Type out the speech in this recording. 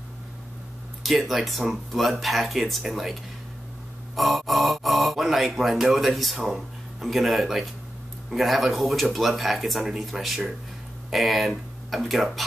Get like some blood packets and like, oh. One night when I know that he's home, I'm gonna have like a whole bunch of blood packets underneath my shirt, and I'm gonna